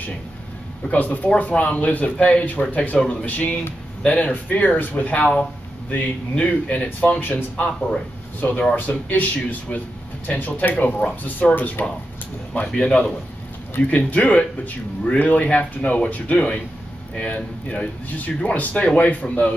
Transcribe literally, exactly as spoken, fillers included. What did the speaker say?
Machine. Because the fourth ROM lives at a page where it takes over the machine. That interferes with how the Newt and its functions operate. So there are some issues with potential takeover ROMs. The service ROM might be another one. You can do it, but you really have to know what you're doing. And you know, just you want to stay away from those.